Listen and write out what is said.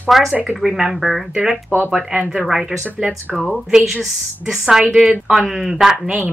As far as I could remember, Direk Bobot and the writers of Let's Go, they just decided on that name.